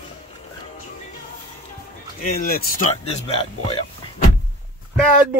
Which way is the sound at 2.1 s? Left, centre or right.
Left.